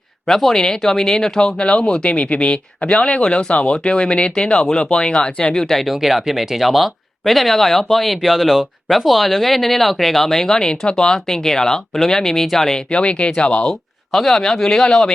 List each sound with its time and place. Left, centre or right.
0.3 s speech: centre
5.6 s speech: centre
5.9 s speech: centre
12.9 s speech: left
13.7 s speech: centre